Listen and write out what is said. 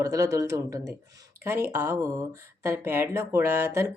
బురదలో దొర్లుతూ ఉంటుంది. కానీ ఆవు తన పేడలో కూడా తను.